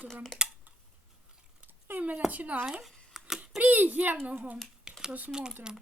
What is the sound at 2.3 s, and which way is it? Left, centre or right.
Speech, right.